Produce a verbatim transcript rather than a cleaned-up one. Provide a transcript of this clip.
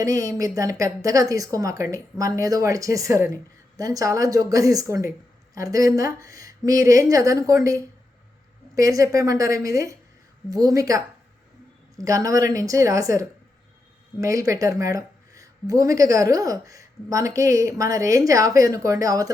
అని మీరు దాన్ని పెద్దగా తీసుకోమాకండి, మన ఏదో వాళ్ళు చేశారని దాన్ని చాలా జోక్గా తీసుకోండి. అర్థమైందా? మీ రేంజ్ అదనుకోండి. పేరు చెప్పేయమంటారా మీది? భూమిక, గన్నవరం నుంచి రాశారు, మెయిల్ పెట్టారు మేడం. భూమిక గారు, మనకి మన రేంజ్ యాభై అనుకోండి, అవతల.